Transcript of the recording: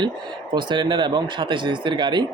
4 cylinder এবং 27 সিসির গাড়ি।